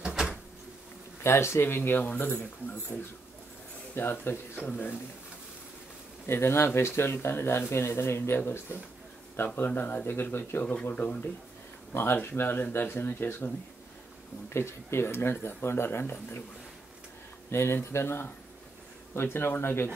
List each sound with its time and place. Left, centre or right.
0.0 s a sound: centre
1.2 s speech: left
4.6 s speech: left
6.2 s speech: left
10.6 s speech: left
11.9 s speech: left
14.5 s speech: left
17.5 s speech: left